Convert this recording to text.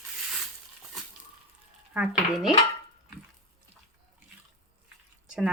ಹಾಕಿದ್ದೀನಿ. ಚೆನ್ನಾಗಿ.